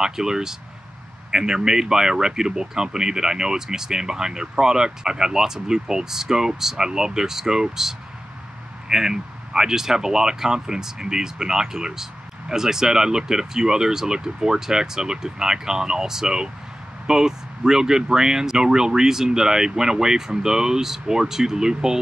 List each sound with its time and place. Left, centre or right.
0.0 s speech: centre